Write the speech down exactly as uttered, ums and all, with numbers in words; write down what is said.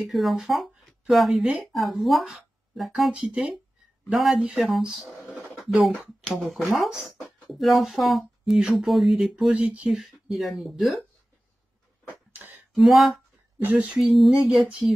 Que l'enfant peut arriver à voir la quantité dans la différence. Donc, on recommence. L'enfant, il joue pour lui, il est positif, il a mis deux. Moi, je suis négative.